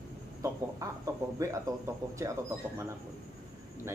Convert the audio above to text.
Tokoh A, tokoh B, atau tokoh C, atau tokoh manapun. Nah,